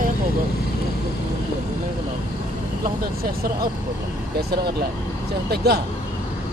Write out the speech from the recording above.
Kâo kơ anei kơ anăn. Lŏng tơ xe srơt, kâo xe srơt lĕ, xe tega.